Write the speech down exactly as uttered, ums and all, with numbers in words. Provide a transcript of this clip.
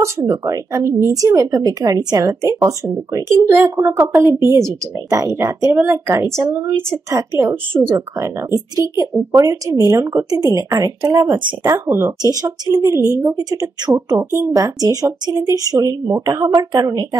পছন্দ করে। আমি নিজেও এভাবে গাড়ি চালাতে পছন্দ করি, কিন্তু এখনো কপালে বিয়ে জুটে নাই, তাই রাতের বেলা গাড়ি চালানোর ইচ্ছে থাকলেও সুযোগ হয় না। স্ত্রীকে উপরে উঠে মিলন করতে দিলে আরেকটা লাভ আছে, তা হলো যেসব ছেলেদের লিঙ্গ কিছুটা ছোট কিংবা যেসব ছেলেদের শরীর মোটা হবার কারণে।